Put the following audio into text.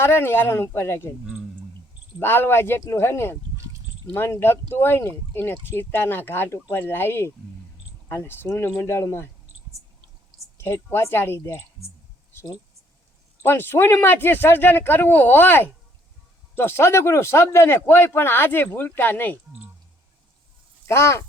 મારે ને યારણ ઉપર રાખે બાલવા જેટલું હે ને મન ડગતું હોય ને એને સીતાના ઘાટ ઉપર લાવી અને શૂન્ય મંડળમાં ઠેઠ પહોંચાડી દે. શું પણ શૂન્યમાંથી સર્જન કરવું હોય તો સદગુરુ શબ્દને કોઈ પણ આજે ભૂલતા નહીં. કા?